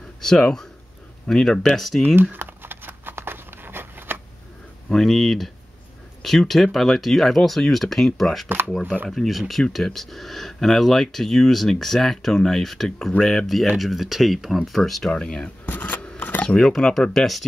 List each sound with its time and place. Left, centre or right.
0.2 s speech: centre
1.8 s speech: centre
2.3 s a sound: right
4.8 s speech: centre
15.1 s speech: centre
15.6 s a sound: left
16.4 s speech: centre